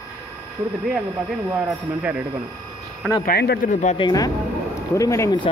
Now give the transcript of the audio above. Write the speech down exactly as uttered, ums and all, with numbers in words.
கொடுத்துட்டு அங்கே பார்த்தீங்கன்னா மூவாயிரம் வாட்ஸ் மின்சாரம் எடுக்கணும். ஆனால் பயன்படுத்துறது பார்த்தீங்கன்னா ஒருமுனை மின்சாரம்.